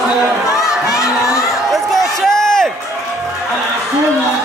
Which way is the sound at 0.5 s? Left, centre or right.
Centre.